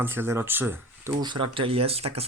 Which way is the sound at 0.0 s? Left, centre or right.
Centre.